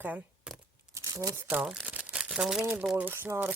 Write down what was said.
Więc to zamówienie było już no,